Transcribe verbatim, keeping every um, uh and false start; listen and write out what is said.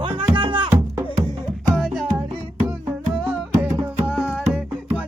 અજાણી તુનનો વેણ મારે.